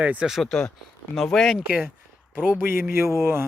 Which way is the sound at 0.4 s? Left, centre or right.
Centre.